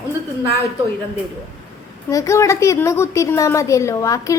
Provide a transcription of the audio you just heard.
ഒന്ന് തിന്നാ ഒരു തൊയിരം തരുമോ? നിങ്ങൾക്ക് ഇവിടെ തിന്ന് കുത്തിരുന്നാ മതിയല്ലോ, ബാക്കി.